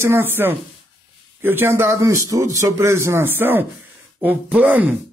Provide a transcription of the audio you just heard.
Predestinação. Eu tinha dado um estudo sobre predestinação, o plano.